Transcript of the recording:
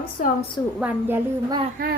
ซองสุวรรณอย่าลืมว่า